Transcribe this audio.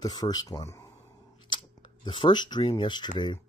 The first one. The first dream yesterday.